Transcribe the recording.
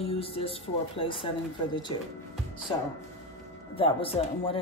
Use this for a place setting for the two. So that was it. And what